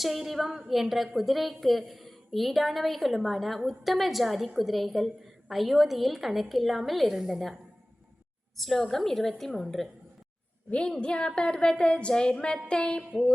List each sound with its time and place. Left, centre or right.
0.0 s a woman's voice: centre
10.7 s a woman's voice: centre
12.6 s a sound: centre